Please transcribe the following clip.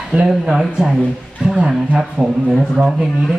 เริ่มน้อยใจข้างหลังครับผมเดี๋ยวเราจะร้องเพลงนี้ด้วย